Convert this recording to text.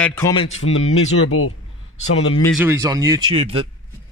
Bad comments from the miserable, some of the miseries on YouTube that